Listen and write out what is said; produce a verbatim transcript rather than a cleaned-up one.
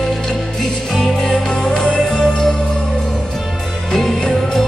Ведь имя мое.